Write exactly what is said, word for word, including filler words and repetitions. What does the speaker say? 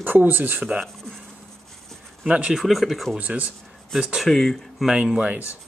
Causes for that. And actually, if we look at the causes, there's two main ways.